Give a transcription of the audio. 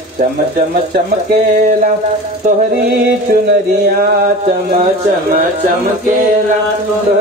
चम चम चमकेला तोहरी चुनरिया, चम चम चमकेला।